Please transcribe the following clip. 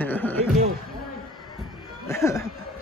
8-0.